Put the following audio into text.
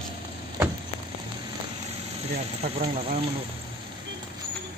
Ria jhata kurang laba mano.